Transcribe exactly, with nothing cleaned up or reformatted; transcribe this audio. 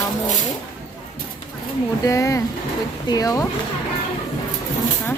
หมู หมูแดงก๋วยเตี๋ยว นะคะ